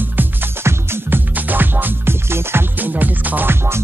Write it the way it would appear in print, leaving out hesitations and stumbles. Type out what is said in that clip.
Ich gehe tanzen in der Disco.